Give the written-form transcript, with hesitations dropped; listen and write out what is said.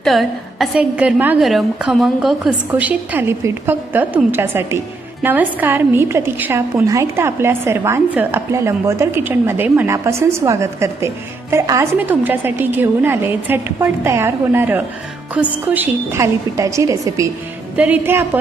तर असे गरमागरम खमंग खुसखुशीत थालीपीठ फक्त तुमच्यासाठी. नमस्कार, मी प्रतीक्षा पुन्हा एकदा आपल्या सर्वांचं आपल्या लंबोदर किचनमध्ये मनापासून स्वागत करते. तर आज मी तुमच्यासाठी घेऊन आले झटपट तयार होणारं खुसखुशीत थालीपीठाची रेसिपी. तर इथे आपण